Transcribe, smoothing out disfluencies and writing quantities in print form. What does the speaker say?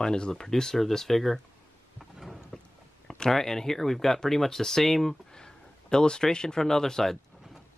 Is the producer of this figure. Alright, and here we've got pretty much the same illustration from the other side.